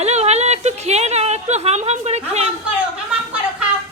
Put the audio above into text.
ভালো ভালো, একটু খেয়ে নাও, একটু হাম হাম করে খেয়ে। হামাম করো, হামাম করো, খাও।